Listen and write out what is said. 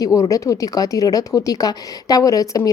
ती ओरडत होती का, ती रडत होती का? त्यावरच.